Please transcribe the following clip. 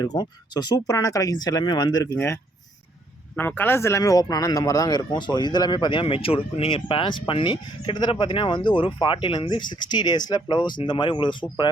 இருக்கும். ஸோ சூப்பரான கலெக்ஷன்ஸ் எல்லாமே வந்திருக்குங்க. நம்ம கலர்ஸ் எல்லாமே ஓப்பன் ஆனால் இந்த மாதிரி தாங்க இருக்கும். ஸோ இதெல்லாமே பார்த்தீங்கன்னா மெச்சூர்டு. நீங்கள் பேஸ் பண்ணி கிட்டத்தட்ட பார்த்தீங்கன்னா வந்து ஒரு 40லேருந்து 60 டேஸில் ஃப்ளவர்ஸ் இந்த மாதிரி உங்களுக்கு சூப்பராக.